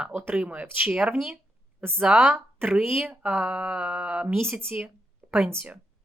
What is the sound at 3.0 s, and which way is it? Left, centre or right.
Speech, right.